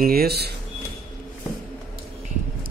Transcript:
Is.